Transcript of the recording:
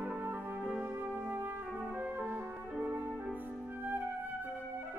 (no speech)